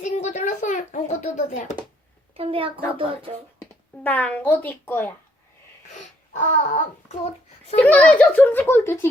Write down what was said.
친구들은 손 안 걷어도 돼요. 담비야 걷어줘. 나 안 거둘 거야. 아, 그거 친구들 저 손 씻고 올게요.